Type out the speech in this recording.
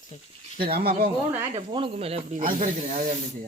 சரி அம்மா போங்க. போனுக்கு மேலே எப்படி? அது பிரச்சனை, அது என்ன செய்ய.